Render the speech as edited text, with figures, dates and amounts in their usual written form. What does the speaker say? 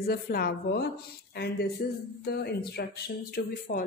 Is a flower, and this is the instructions to be followed.